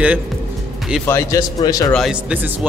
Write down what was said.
If I just pressurize, this is what